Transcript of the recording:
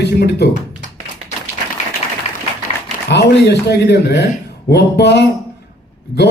ಬಿಸಿ ಮುಟ್ಟಿತು. ಹಾವಳಿ ಎಷ್ಟಾಗಿದೆ ಅಂದ್ರೆ ಒಬ್ಬ.